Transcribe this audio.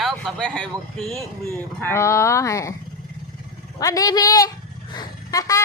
แล้วก็ไปให้บักตีบีบให้ อ๋อให้หวัดดีพี่